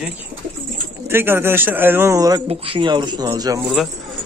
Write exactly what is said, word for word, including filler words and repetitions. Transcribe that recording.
Tek arkadaşlar elvan olarak bu kuşun yavrusunu alacağım burada.